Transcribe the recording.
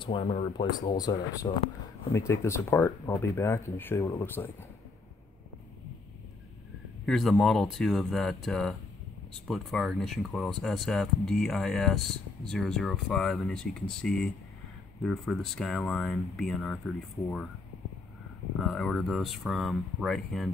That's why I'm going to replace the whole setup. So let me take this apart. I'll be back and show you what it looks like. Here's the model 2 of that Splitfire ignition coils, SFDIS005, and as you can see, they're for the Skyline BNR34. I ordered those from Right Hand.